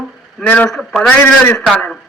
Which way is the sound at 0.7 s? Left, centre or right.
Centre.